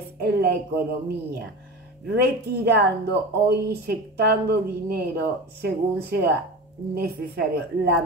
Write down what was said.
En la economía, retirando o inyectando dinero según sea necesario.